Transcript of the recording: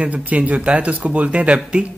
Change होता है तो उसको बोलते हैं।